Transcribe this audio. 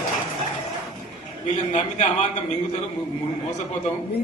వీళ్ళని నమ్మితే అమాంతం మింగుతారు, మోసపోతాం.